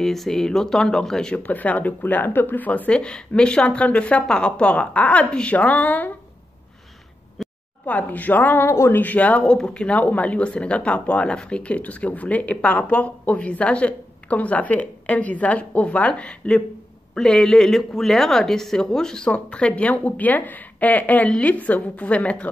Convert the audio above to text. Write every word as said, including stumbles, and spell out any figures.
C'est l'automne, donc je préfère des couleurs un peu plus foncées. Mais je suis en train de faire par rapport à Abidjan, à Abidjan, au Niger, au Burkina, au Mali, au Sénégal, par rapport à l'Afrique et tout ce que vous voulez. Et par rapport au visage, comme vous avez un visage ovale, les, les, les, les couleurs de ce rouge sont très bien, ou bien un, un lips, vous pouvez mettre.